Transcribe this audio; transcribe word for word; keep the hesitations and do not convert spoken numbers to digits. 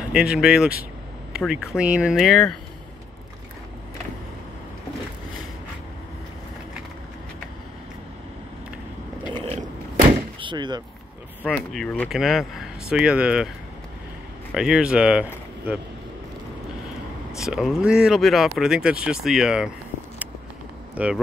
Engine bay looks pretty clean in there. And I'll show you that the front you were looking at. So yeah, the right here's uh the it's a little bit off, but I think that's just the uh, the